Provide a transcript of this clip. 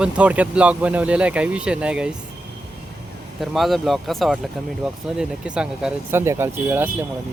पण थोडक्यात ब्लॉग बनवलेला आहे, काही विषय नाही गाईस. तर माझा ब्लॉग कसा वाटला कमेंट बॉक्समध्ये नक्की सांगा, कारण संध्याकाळची वेळ असल्यामुळे मी.